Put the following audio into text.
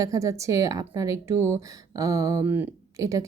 দেখা যাচ্ছে আপনার একটু এটাকে।